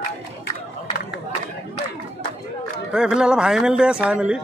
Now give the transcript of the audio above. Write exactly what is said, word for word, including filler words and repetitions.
তই এইফালে অলপ হাঁহি মেলি দে, চাই মেলি।